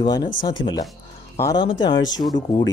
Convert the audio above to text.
സാധ്യമല്ല. ആറാമത്തെ ആഴ്ചയോടുകൂടി.